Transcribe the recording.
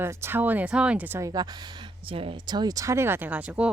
차원에서 이제 저희가 이제 저희 차례가 돼가지고.